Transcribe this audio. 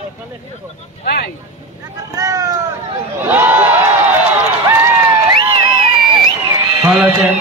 Hello, check.